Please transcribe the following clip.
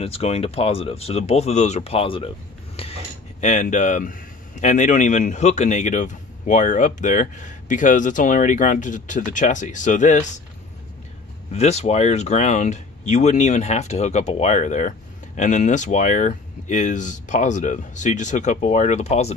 It's going to positive. So both of those are positive. And they don't even hook a negative wire up there because it's only already grounded to the chassis. So this wire is ground. You wouldn't even have to hook up a wire there. And then this wire is positive. So you just hook up a wire to the positive.